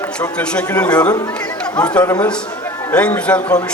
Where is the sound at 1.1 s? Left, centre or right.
Centre.